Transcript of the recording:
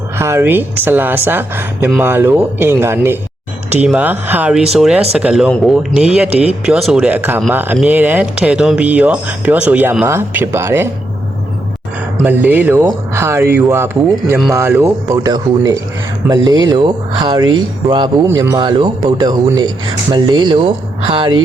Hari Selasa မြန်မာလိုအင်္ဂါနေ့။ဒီမှာ Hari ဆိုတဲ့စကားလုံးကိုနေ့ရက်တွေပြောဆိုတဲ့အခါမှာအမြဲတမ်းထည့်သွင်းပြီးတော့ပြောဆိုရမှာဖြစ်ပါတယ်။မလေးလို Hari Rabu မြန်မာလိုဗုဒ္ဓဟူးနေ့။မလေးလို Hari Rabu မြန်မာလိုဗုဒ္ဓဟူးနေ့။မလေးလို Hari။